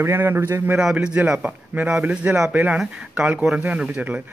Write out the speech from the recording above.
എവിടെയാണ് കണ്ടുപിടിച്ചത്? Mirabilis ജലാപ്പ. Mirabilis ജലാപ്പയിലാണ് call Correns കണ്ടുപിടിച്ചിട്ടുള്ളത്.